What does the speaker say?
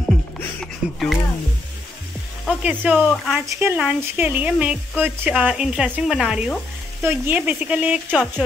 Okay, सो आज के lunch के लिए मैं कुछ इंटरेस्टिंग बना रही हूँ। तो ये बेसिकली एक चौचो।